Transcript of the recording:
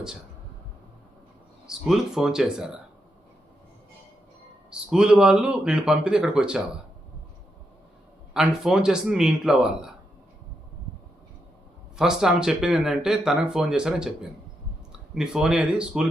వచ్చా? స్కూల్కి ఫోన్ చేశారా? స్కూల్ వాళ్ళు నేను పంపితే ఇక్కడికి వచ్చావా? అండ్ ఫోన్ చేసింది మీ ఇంట్లో వాళ్ళ? ఫస్ట్ ఆమె చెప్పింది ఏంటంటే తనకు ఫోన్ చేశారని చెప్పింది. నీ ఫోన్ ఏది? స్కూల్.